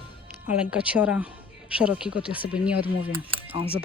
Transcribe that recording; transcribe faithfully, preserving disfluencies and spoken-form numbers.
Ale gaciora szerokiego to ja sobie nie odmówię. O, zobacz.